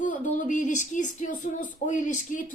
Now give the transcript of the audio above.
Dolu bir ilişki istiyorsunuz. O ilişkiyi